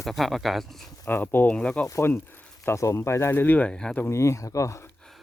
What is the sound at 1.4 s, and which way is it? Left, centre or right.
Speech, centre.